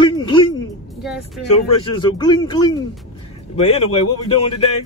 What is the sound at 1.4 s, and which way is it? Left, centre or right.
Speech, centre.